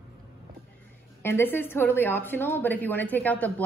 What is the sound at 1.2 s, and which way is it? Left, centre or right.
A woman's voice, centre.